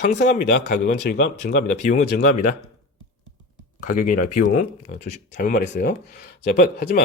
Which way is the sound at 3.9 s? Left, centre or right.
Left.